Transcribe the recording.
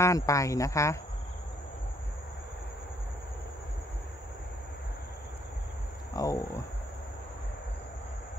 านไปนะคะ โอ้